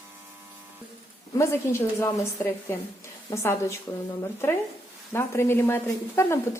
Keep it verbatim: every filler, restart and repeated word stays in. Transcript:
Ми закінчили з вами стригти насадочкою номер три, да, три міліметри. І тепер нам потрібно